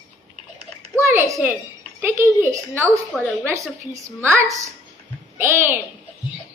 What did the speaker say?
What is it? Picking his nose for the rest of his months? Damn.